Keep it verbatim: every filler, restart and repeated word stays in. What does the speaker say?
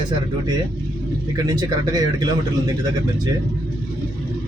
Sir duty. ఇక్కడ నుంచి కరెక్ట్గా ఏడు కిలోమీటర్లు ఉంది ఇంటి దగ్గర నుంచి.